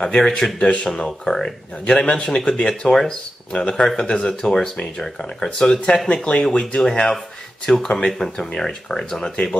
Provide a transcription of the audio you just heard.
A very traditional card. Did I mention it could be a Taurus? The Hierophant is a Taurus major arcana card. So technically we do have two commitment to marriage cards on the table.